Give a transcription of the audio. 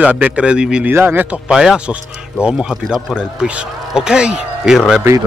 De credibilidad en estos payasos lo vamos a tirar por el piso, ¿ok? Y repito,